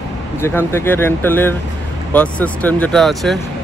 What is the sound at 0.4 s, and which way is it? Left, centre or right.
Speech, centre.